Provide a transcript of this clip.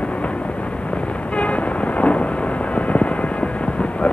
I